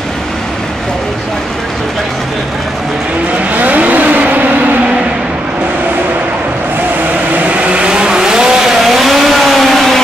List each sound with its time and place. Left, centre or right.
3.5 s vehicle: right
7.3 s vehicle: right; by 10.0 s centre